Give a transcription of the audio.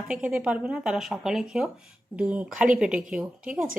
রাতে খেতে পারবে না তারা সকালে খেও, খালি পেটে খেও, ঠিক আছে।